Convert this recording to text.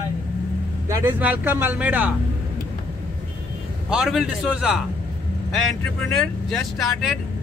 That is Malcolm Almeida. Orville D'Souza, an entrepreneur, just started.